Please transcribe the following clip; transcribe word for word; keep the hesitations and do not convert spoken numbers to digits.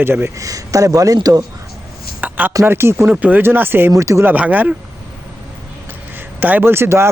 যাবে। তাহলে বলেন তো, আপনার কি কোনো প্রয়োজন আছে এই মূর্তিগুলো ভাঙার? তাই বলছি দয়া।